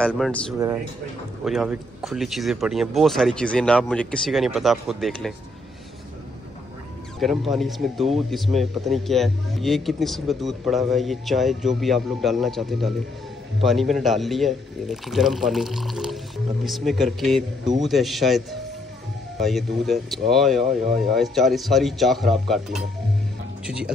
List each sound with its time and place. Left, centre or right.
0.0 s speech: centre
7.2 s speech: centre